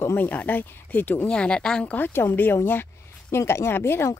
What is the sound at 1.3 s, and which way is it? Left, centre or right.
Speech, left.